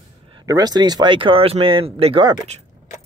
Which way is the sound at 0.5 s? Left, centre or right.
Centre.